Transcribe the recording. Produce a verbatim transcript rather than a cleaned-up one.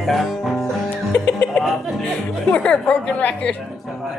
We're a broken record.